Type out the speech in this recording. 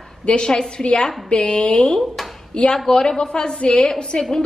Deixar esfriar bem. E agora eu vou fazer o segundo